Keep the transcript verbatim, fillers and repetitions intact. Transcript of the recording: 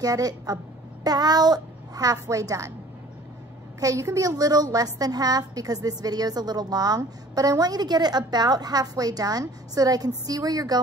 Get it about halfway done. Okay, you can be a little less than half because this video is a little long, but I want you to get it about halfway done so that I can see where you're going.